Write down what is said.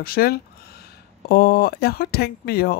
Skyld. Og jeg har tenkt mye.